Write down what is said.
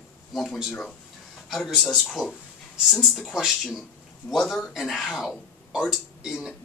1.0. Heidegger says, quote, "Since the question whether and how art in